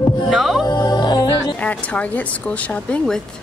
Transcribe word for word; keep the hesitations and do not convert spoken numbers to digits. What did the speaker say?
No? At Target school shopping with